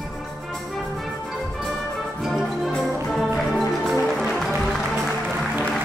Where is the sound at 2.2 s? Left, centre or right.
Centre.